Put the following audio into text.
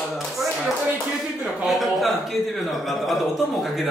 これ横に QTP の顔も。 QTP の顔と、あと音もかけ。